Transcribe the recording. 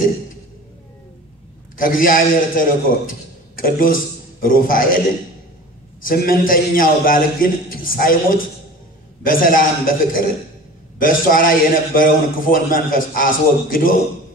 ከእግዚአብሔር ተልኮ ቅዱስ ሩፋኤል ስምንተኛው ባል ግን ሳይሞት በሰላም በፍቅር በእሷ ላይ የነበረውን ክፉን መንፈስ አስወግዶ።